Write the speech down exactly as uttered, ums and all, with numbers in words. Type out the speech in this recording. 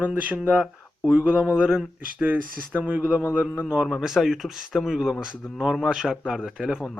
Dışında uygulamaların, işte sistem uygulamalarını normal, mesela YouTube sistem uygulamasıdır. Normal şartlarda telefonla.